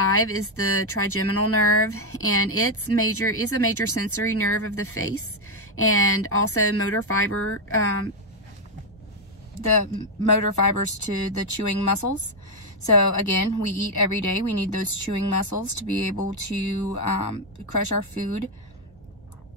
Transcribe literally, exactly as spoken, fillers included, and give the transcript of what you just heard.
Five is the trigeminal nerve, and its major is a major sensory nerve of the face, and also motor fiber, um, the motor fibers to the chewing muscles. So again, we eat every day. We need those chewing muscles to be able to um, crush our food.